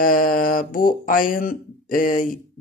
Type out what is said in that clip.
Bu ayın.